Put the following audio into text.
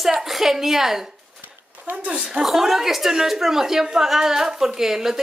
Genial. ¿Cuántos? Juro que esto no es promoción pagada porque lo